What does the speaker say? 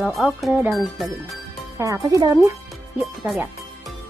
Okra, dan lain sebagainya. Kayak apa sih dalamnya? Yuk kita lihat.